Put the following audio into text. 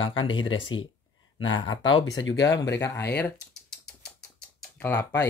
Menghilangkan dehidrasi. Nah, atau bisa juga memberikan air kelapa.